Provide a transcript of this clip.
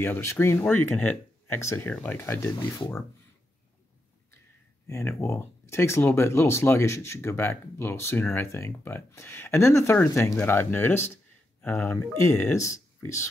The other screen, or you can hit exit here like I did before. And it takes a little bit, a little sluggish. It should go back a little sooner, I think. And then the third thing that I've noticed is, if we